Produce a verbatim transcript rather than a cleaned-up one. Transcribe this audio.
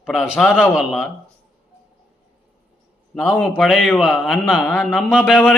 ಪ್ರಸಾದವಲ್ಲ. ನಾವು ಪಡೆಯುವ ಅನ್ನ ನಮ್ಮ ಬೆವರೇ.